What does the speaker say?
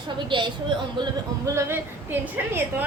হবে, গ্যাস হবে, অম্বল হবে, অম্বল হবে, টেনশন নিয়ে তোমার।